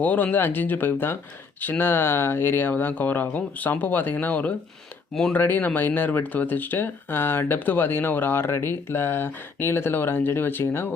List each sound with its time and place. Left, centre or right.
0.0 s speech: left